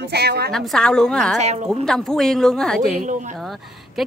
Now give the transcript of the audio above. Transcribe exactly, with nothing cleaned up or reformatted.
Sao á? Năm sao luôn á hả? Sao luôn. Cũng trong Phú Yên luôn á hả chị? Phú Yên luôn á. Đó. Cái.